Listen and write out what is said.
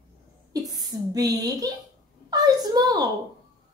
It's big or small?